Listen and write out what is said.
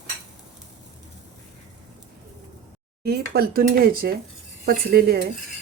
ही पलटून घ्यायची, पचलेली आहे.